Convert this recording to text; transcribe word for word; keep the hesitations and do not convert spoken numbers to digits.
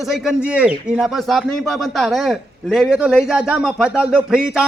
સૈકનજીએ એના પર સાફ નહીં પણ પણ તારે લેવી હોય તો લઈ જા, જા, મફત આલ દો, ફ્રી.